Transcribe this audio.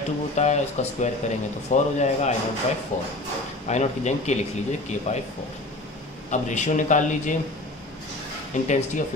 2 होता है, उसका स्क्वायर करेंगे तो 4 हो जाएगा, I naught by 4। I naught की जगह के लिख लीजिए, के बाई 4। अब रेशियो निकाल लीजिए, इंटेंसिटी ऑफ।